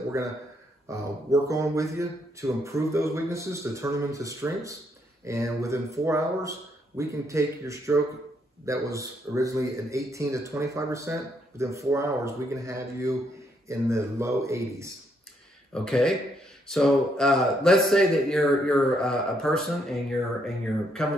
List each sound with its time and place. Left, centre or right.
0.2 s a man's voice: centre
15.7 s speech: centre